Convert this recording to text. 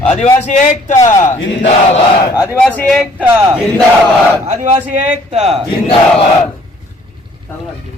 આદિવાસી એકતા જિંદાબાદ. આદિવાસી એકતા જિંદાબાદ. આદિવાસી એકતા જિંદાબાદ.